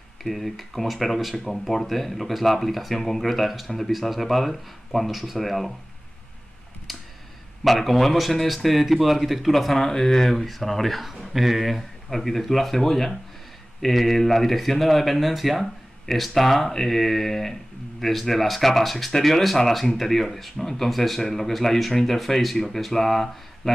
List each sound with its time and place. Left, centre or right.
0.2 s speech: centre
6.9 s a sound: centre
7.6 s speech: centre